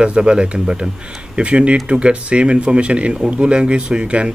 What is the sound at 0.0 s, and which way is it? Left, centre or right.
Speech, right.